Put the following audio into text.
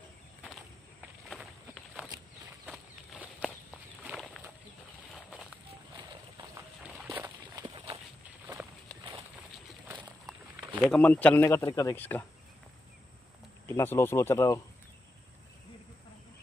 देख अमन, चलने का तरीका देख इसका, कितना स्लो स्लो चल रहा हो।